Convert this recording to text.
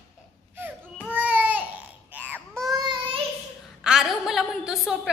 आरव मला म्हणतो सोप्या.